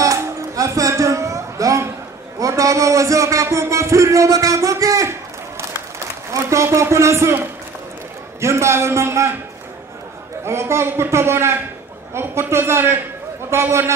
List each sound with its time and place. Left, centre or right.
0.0 s music: right
2.4 s speech: right
6.3 s speech: right
8.4 s a man's voice: right
10.4 s a man's voice: right